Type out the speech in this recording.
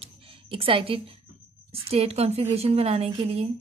Excited state configuration बनाने के लिए।